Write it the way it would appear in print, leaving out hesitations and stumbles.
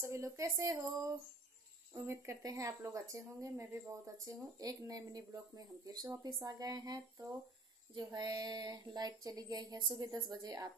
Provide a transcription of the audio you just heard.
सभी लोग कैसे हो? उम्मीद करते हैं आप लोग अच्छे होंगे। मैं भी बहुत अच्छे हूँ। एक नए मिनी ब्लॉग में हम फिर से वापस आ गए हैं। तो जो है लाइट चली गई है, सुबह 10 बजे।